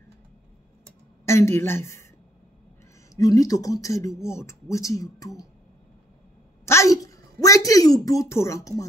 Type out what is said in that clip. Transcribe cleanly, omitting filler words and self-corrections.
End the life. You need to come tell the world wetin you do. Wetin you do to am, come and.